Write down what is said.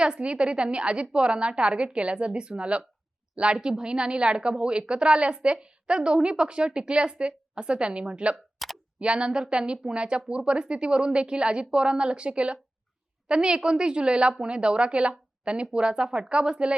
असली तरी त्यांनी अजित पवारांना टार्गेट केल्याचं दिसून आलं. लाडकी बहीण आणि लाडका भाऊ एकत्र आले असते तर दोन्ही पक्ष टिकले असते, असं त्यांनी म्हटलं. यानंतर त्यांनी पुण्याच्या पूर परिस्थितीवरून देखील अजित पवारांना लक्ष्य केलं. त्यांनी 29 जुलैला पुणे दौरा केला. त्यांनी पुराचा फटका बसलेल्या